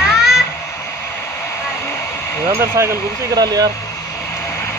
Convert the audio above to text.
मेरे साइकिल को भी सही करा लिया यार।